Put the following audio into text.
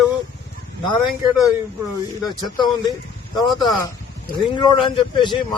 నారాయణఖేడ్ ఇప్పుడు ఇలా చెత్త ఉంది. తర్వాత రింగ్ రోడ్ అని చెప్పేసి.